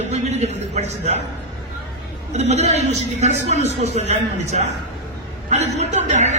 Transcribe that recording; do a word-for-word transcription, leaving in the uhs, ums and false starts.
போய் வீடு கட்டுறதுக்கு படிச்சுதா? அது மதுரை யூனிவர்சிட்டி கரஸ்பாண்டன்ஸ் கோர்ஸ்ல ஜாயின் பண்ணிச்சா? அதுக்கு மட்டும் அப்படி அழகா.